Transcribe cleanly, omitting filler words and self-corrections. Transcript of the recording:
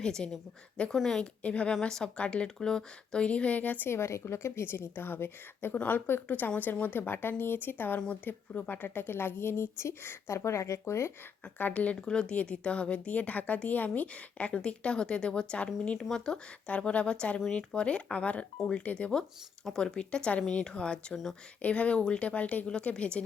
ভেজে নেব। দেখুন, এভাবে আমার সব কাটলেটগুলো তৈরি হয়ে গেছে। এবার এগুলোকে ভেজে নিতে হবে। দেখুন, অল্প একটু চামচের মধ্যে বাটার নিয়েছি, তাওয়ার মধ্যে পুরো বাটারটাকে লাগিয়ে নিচ্ছি। তারপর এক এক করে কাটলেটগুলো দিয়ে দিতে হবে। দিয়ে ঢাকা দিয়ে আমি একদিকটা হতে দেবো 4 মিনিট মতো। তারপর আবার 4 মিনিট পরে আবার উল্টে দেবো অপর পিঠটা 4 মিনিট হওয়ার জন্য। এইভাবে উল্টে পাল্টে এগুলোকে ভেজে।